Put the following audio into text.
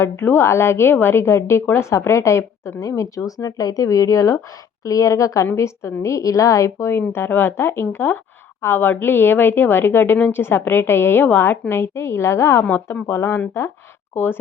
వడ్లు అలాగే వరి గడ్డి కూడా సపరేట్ అయిపోతుంది. మీరు చూసినట్లయితే వీడియోలో క్లియర్గా కనిపిస్తుంది. ఇలా అయిపోయిన తర్వాత ఇంకా ఆ వడ్లు ఏవైతే వరిగడ్డి నుంచి సపరేట్ అయ్యాయో వాటినైతే ఇలాగా ఆ మొత్తం పొలం అంతా కోసి.